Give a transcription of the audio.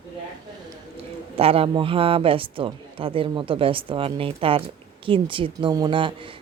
তারা মহা ব্যস্ত, তাদের মতো ব্যস্ত আর নেই। তার কিঞ্চিত নমুনা।